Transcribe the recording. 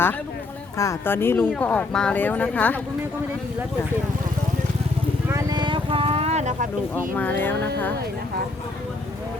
ค่ะ ตอนนี้ลุงก็ออกมาแล้วนะคะ คุณแม่ก็ไม่ได้ดี100%ค่ะ มาแล้วค่ะนะคะ ลุงออกมาแล้วนะคะ นะคะ